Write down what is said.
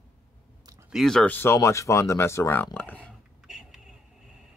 These are so much fun to mess around with.